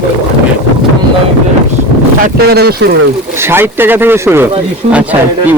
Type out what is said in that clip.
60 টাকা থেকে শুরু হয়। 60 টাকা থেকে শুরু। আচ্ছা, কি।